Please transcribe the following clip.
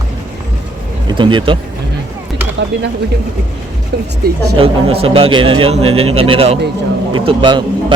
Itong dito? Katabi na ko yung stage. Sa bagay, nandiyan yung camera oh. Stage, oh. Ito ba?